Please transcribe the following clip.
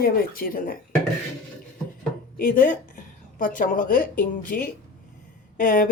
ഞാൻ വെച്ചിരുന്നത്. ഇത് പച്ചമുളക്, ഇഞ്ചി,